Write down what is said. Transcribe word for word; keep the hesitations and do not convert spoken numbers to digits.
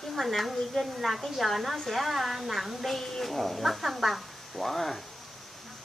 Chứ mà nặn gì ginh là cái giò nó sẽ nặng đi, mất thăng bằng. Quá.